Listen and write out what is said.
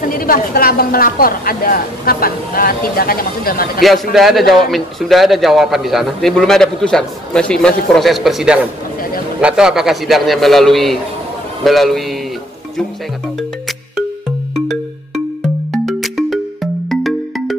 Sendiri Bang, setelah Abang melapor, ada kapan tindakannya, maksudnya dalam arti Ya sudah ada jawaban di sana. Ini belum ada putusan, masih proses persidangan. Nggak tahu apakah sidangnya melalui Zoom, saya nggak tahu.